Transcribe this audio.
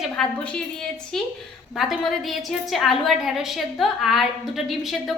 ভাত বসিয়ে দিয়েছি, ভাতের মধ্যে দিয়েছি হচ্ছে আলু আর ঢেঁড়স সেদ্ধ আর দুটো ডিম সেদ্ধ।